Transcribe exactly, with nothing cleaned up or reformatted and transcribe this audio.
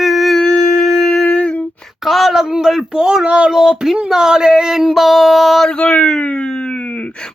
காலங்கள் போனாலோ பின்னாலே என்பார்கள்.